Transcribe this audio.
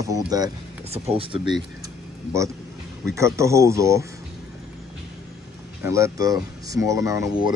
That it's supposed to be. But we cut the hose off and let the small amount of water.